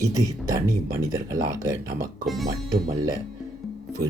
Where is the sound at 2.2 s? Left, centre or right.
Centre.